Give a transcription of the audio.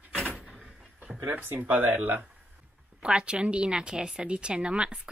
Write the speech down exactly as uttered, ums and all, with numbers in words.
Crepes in padella. Qua c'è Ondina che sta dicendo: ma